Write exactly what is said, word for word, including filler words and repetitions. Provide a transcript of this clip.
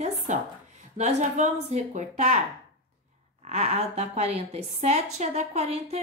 Atenção, nós já vamos recortar a, a da quarenta e sete e a da quarenta e